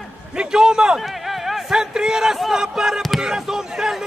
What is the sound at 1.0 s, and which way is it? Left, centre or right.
A man's voice, centre.